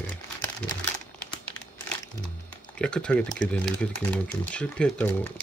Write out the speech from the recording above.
깨끗하게 뜯게 되는데 이렇게 뜯기는 건 좀 실패했다고.